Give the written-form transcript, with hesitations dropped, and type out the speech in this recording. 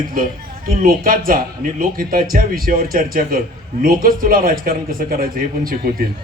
तू लोकात जा आणि लोकहिताच्या विषयावर चर्चा कर, लोकच तुला राजकारण कसं करायचं हे पण शिकवतील.